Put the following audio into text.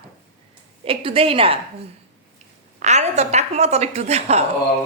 একটু দেই না। আরে তো টাকমা তোর একটু দেখা।